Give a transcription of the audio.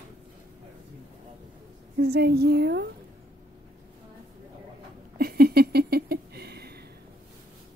Is that you?